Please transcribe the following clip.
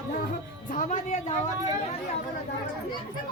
ঝামা দিয়ে, ঝামা দিয়ে, ঝামা দিয়ে হবে না, ঝামা দিয়ে।